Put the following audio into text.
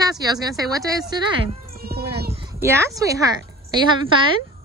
Ask you, I was going to say, what day is today? Yeah, sweetheart. Are you having fun?